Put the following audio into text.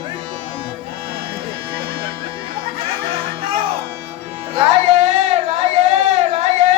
రాయే రాయే రాయే.